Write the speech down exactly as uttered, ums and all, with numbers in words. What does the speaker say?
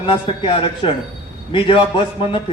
पन्नास टक्के आरक्षण. मी जेव्हा बसमधनं.